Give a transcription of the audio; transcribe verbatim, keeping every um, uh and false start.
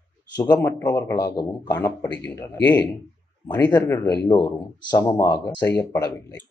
சுகமற்றவர்களாகவும் காணப்படுகின்றனர். ஏன் மனிதர்கள் எல்லோரும் சமமாக செய்யப்படவில்லை?